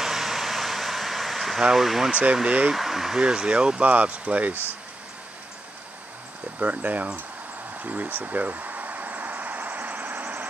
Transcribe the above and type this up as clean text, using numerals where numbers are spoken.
This is Highway 178, and here's the old Bob's place that burnt down a few weeks ago.